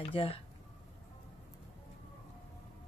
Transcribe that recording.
Aja.